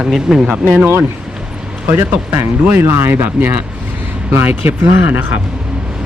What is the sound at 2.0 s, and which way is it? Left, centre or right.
Speech, right.